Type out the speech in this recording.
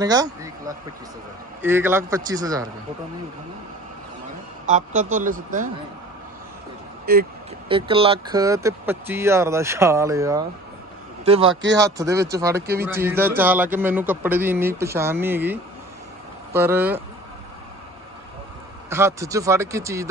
का? 1,25,000। 1,25,000 का। फोटो नहीं उठाना हमारा। आपका तो ले सकते हैं। 1,25,000 ਦਾ ਸ਼ਾਲ ਆ। ਤੇ ਵਾਕਈ ਹੱਥ ਦੇ ਵਿੱਚ ਫੜ ਕੇ ਵੀ ਚੀਜ਼ ਦਾ ਚਾਹ ਲਾ ਕੇ, ਮੈਨੂੰ ਕੱਪੜੇ ਦੀ ਇੰਨੀ ਪਛਾਣ ਨਹੀਂ ਹੈਗੀ, ਪਰ ਹੱਥ 'ਚ ਫੜ ਕੇ ਚੀਜ਼।